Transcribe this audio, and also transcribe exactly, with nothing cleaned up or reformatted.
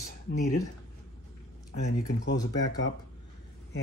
Needed. And then you can close it back up.